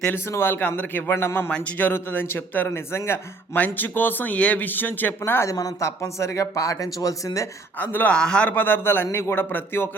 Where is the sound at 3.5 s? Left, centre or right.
Left.